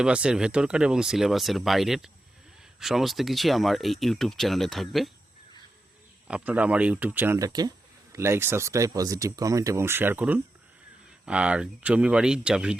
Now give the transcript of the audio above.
সিলেবাসের ভেতরকার এবং সিলেবাসের বাইরের সমস্ত কিছুই আমার এই ইউটিউব চ্যানেলে থাকবে। আপনারা আমার ইউটিউব চ্যানেলটাকে like, subscribe, positive comment এবং শেয়ার করুন। আর জমি বাড়ির যা ভিডিও।